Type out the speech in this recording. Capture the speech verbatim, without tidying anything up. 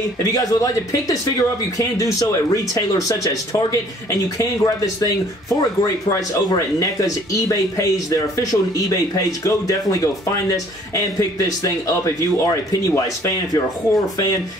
If you guys would like to pick this figure up, you can do so at retailers such as Target, and you can grab this thing for a great price over at NECA's eBay page, their official eBay page. Go definitely go find this and pick this thing up if you are a Pennywise fan, if you're a horror fan.